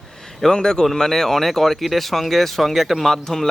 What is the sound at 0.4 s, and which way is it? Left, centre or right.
Speech, centre.